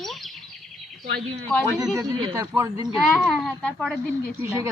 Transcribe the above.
কয়দিন? তারপরের দিন। হ্যাঁ হ্যাঁ হ্যাঁ, তারপরের দিন গেছিলাম।